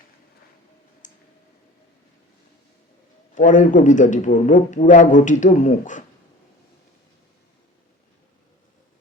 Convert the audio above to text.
পরের কবিতাটি পড়ব, পুরাঘটিত মুখ।